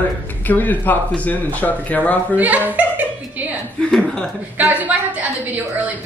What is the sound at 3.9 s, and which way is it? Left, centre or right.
Chuckle, centre.